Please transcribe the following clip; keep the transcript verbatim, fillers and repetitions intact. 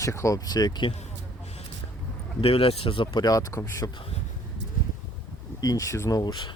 Ці хлопці, які дивляться за порядком, щоб інші знову ж.